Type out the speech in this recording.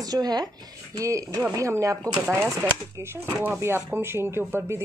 जो है ये जो अभी हमने आपको बताया स्पेसिफिकेशन, वो अभी आपको मशीन के ऊपर भी।